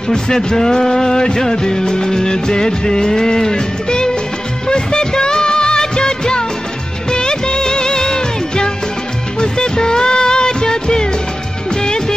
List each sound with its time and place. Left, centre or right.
0.1 s music: left
4.6 s music of bollywood: left
9.4 s music: left